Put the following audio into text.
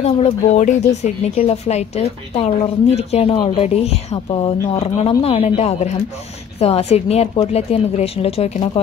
നമ്മൾ ബോർഡ് ചെയ്തു സിഡ്നിക്കുള്ള flight. തളർന്നിരിക്കുകയാണ് already. അപ്പോൾ ഒന്ന് ഉറങ്ങണം എന്നാണ് എന്റെ ആഗ്രഹം. സിഡ്നി എയർപോർട്ടിലെത്തി ഇമിഗ്രേഷനിൽ ചോദിക്കണ.